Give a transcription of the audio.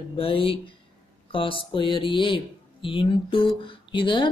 By cos square A into இதை.